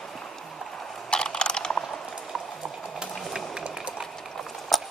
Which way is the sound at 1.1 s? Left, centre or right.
Left.